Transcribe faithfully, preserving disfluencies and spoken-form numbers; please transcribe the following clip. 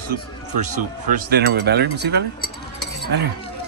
Soup, first soup, first dinner with Valerie. See Valerie? Valerie.